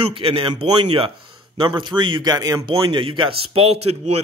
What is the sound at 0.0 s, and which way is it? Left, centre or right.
Speech, right.